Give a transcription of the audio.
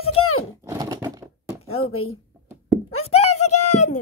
Again! Kobe. Let's do this again!